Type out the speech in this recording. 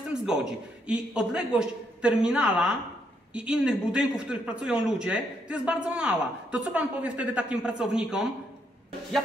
Z tym zgodzi. I odległość terminala i innych budynków, w których pracują ludzie, to jest bardzo mała. To co pan powie wtedy takim pracownikom? Ja